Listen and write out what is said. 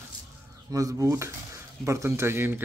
मजबूत बर्तन चाहिए इनके।